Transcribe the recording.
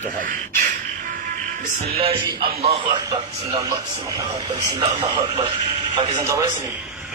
হয়। বিসমিল্লাহি আল্লাহু আকবার, বিসমিল্লাহ আল্লাহ, বিসমিল্লাহ আল্লাহু আকবার, বিসমিল্লাহ আল্লাহু আকবার। পাকিস্তান জবাই।